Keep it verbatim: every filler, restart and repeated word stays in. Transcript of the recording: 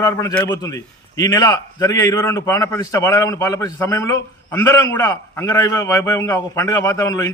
అంకురార్పణ చేయబోతుంది. ఈ నెల జరిగే ఇరవై రెండు ప్రాణ ప్రతిష్ఠ, బాలరాముని ప్రాణ ప్రతిష్ఠ సమయంలో అందరం కూడా అంగరంగ వైభవంగా ఒక పండుగ వాతావరణంలో.